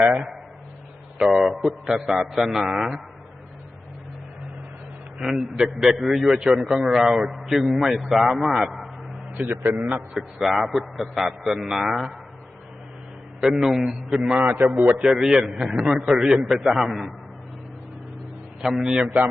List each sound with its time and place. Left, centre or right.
1.2 s a man's voice: centre
5.2 s a man's voice: centre
9.4 s a man's voice: right
10.2 s a man's voice: centre
13.4 s a man's voice: centre
14.1 s a man's voice: centre
14.3 s a man's voice: right
15.1 s a man's voice: centre
18.6 s a man's voice: centre